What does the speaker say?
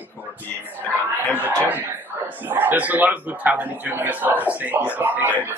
Probably Hamburg, Germany. There's a lot of good talent in Germany as well. I've seen. So.